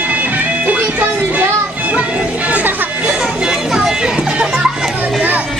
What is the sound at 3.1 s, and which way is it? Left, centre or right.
Chatter, centre.